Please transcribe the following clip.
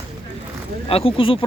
А кукурузу.